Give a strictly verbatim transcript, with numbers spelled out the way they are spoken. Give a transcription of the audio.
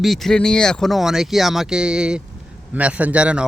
B three নিয়ে এখনও অনেকেই আমাকে মেসেঞ্জারে নক।